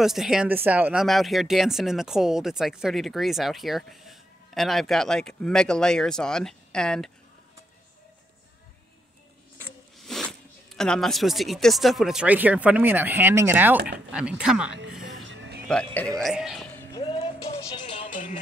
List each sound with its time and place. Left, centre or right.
0.0 s speech: centre
9.9 s speech: centre
14.9 s music: centre
15.2 s music: right
15.7 s speech: centre
16.7 s music: centre